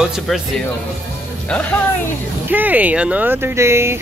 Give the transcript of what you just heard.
Go to Brazil. Hi! Okay, another day.